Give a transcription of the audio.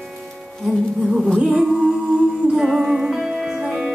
And the windows.